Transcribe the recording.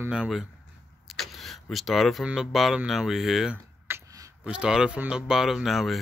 Now we started from the bottom, now we here. We started from the bottom, now we